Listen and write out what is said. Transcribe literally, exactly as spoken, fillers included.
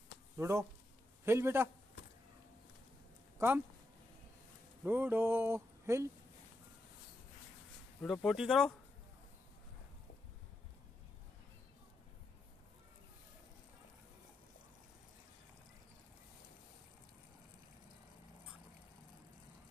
Ludo हिल बेटा, कम ludo हिल, ludo पोटी करो।